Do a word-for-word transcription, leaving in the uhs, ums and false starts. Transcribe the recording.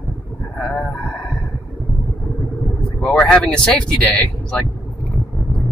Uh, it's like, well, we're having a safety day. It's like,